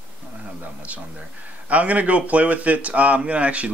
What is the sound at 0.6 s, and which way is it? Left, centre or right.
Speech, right.